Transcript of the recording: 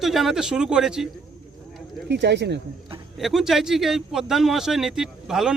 তো জানাতে শুরু করেছি। কি চাইছেন এখন? এখন চাইছি কি এই প্রধান মহাশয় নীতি ভালো।